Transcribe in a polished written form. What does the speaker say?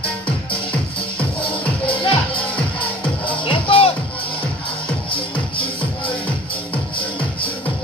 Tiempo.